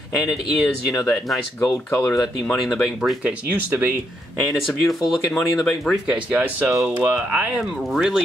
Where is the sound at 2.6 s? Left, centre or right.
Centre.